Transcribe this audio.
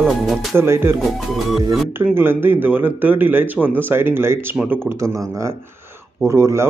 மொத்த லைட்டும் இருக்கும். ஒரு என்ட்ரிங்லேருந்து இந்த வரை 30 லைட்ஸ் வந்து சைடிங் லைட்ஸ் மட்டும் கொடுத்துருந்தாங்க. ஒரு ஒரு லெவல்.